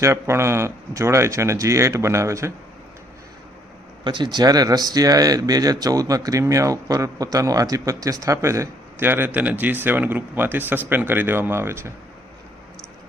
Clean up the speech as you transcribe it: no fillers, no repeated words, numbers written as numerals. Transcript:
પણ જોડાય છે અને G8 બનાવે છે. પછી જ્યારે રશિયાએ 2014માં ક્રિમિયા ઉપર પોતાનું આધિપત્ય સ્થાપે છે, ત્યારે તેને G7 ગ્રુપમાંથી સસ્પેન્ડ કરી દેવામાં આવે છે.